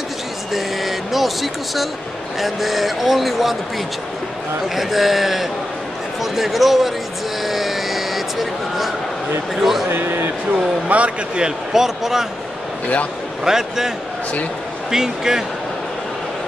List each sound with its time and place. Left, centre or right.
0.5 s speech: centre
4.7 s speech: centre
7.4 s a sound: centre
9.6 s speech: centre
9.8 s a sound: right
10.5 s speech: right
11.3 s speech: centre
13.4 s speech: centre